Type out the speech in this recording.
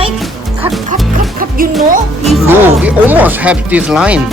Cut, cut, cut, cut, you know. No, we almost have this line.